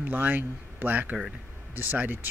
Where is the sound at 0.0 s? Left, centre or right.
Right.